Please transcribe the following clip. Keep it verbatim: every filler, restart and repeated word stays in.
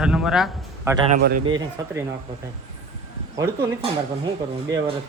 Number આ અઢાર number બે છત્રીનો આંકડો થાય. ભળતું નથી મારે, પણ શું કરવું, બે વર્ષ.